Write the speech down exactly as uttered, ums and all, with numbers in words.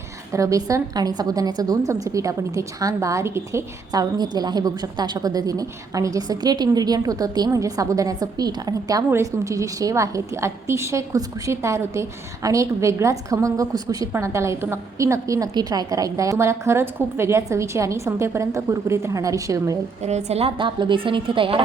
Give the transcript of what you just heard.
तर बेसन आणि साबुदाण्याचं दोन चमचे पीठ आपण इथे छान बारीक इथे चाळून घेतलेलं आहे, बघू शकता अशा पद्धतीने. आणि जे सिक्रेट इन्ग्रेडियंट होतं ते म्हणजे साबुदाण्याचं पीठ आणि त्यामुळेच तुमची जी शेव आहे ती अतिशय खुसखुशीत तयार होते आणि एक वेगळाच खमंग खुसखुशीतपणा त्याला येतो. नक्की नक्की नक्की ट्राय करा एकदा, तुम्हाला खरंच खूप वेगळ्या चवीची आणि संपेपर्यंत कुरकुरीत राहणारी शेव मिळेल. तर चला आता आपलं बेसन इथे तयार.